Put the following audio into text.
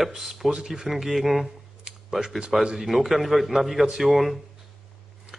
Apps positiv hingegen, beispielsweise die Nokia-Navigation.